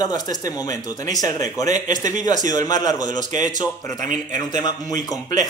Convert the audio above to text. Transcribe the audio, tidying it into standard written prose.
Hasta este momento, tenéis el récord, ¿eh? Este vídeo ha sido el más largo de los que he hecho, pero también era un tema muy complejo.